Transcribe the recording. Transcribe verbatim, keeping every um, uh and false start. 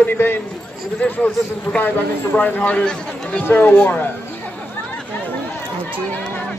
Whitney Baines, with additional assistance provided by Mister Brian Hardin and Miz Sarah Juarez.